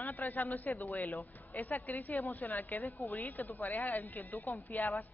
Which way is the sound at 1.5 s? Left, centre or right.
Left.